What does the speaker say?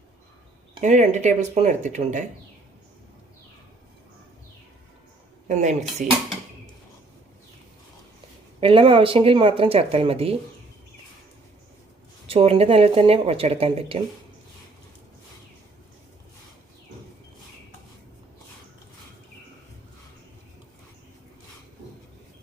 ഞാൻ 2 table spoon എടുത്തിട്ടുണ്ട്. നന്നായി മിക്സ് ചെയ്യാം. വെള്ളം ആവശ്യമെങ്കിൽ മാത്രം ചേർത്താൽ മതി. ചോറിന്റെ നിലയിൽ തന്നെ കുഴച്ചെടുക്കാൻ പറ്റും.